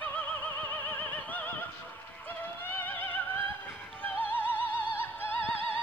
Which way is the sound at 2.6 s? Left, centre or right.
Left.